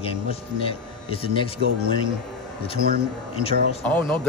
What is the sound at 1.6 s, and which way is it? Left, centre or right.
Speech, right.